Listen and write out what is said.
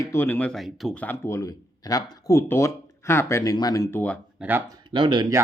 อีกตัวหนึ่งมาใส่ถูก3ตัวเลยนะครับ คู่โต๊ด581มา1ตัวนะครับ แล้วเดินยาว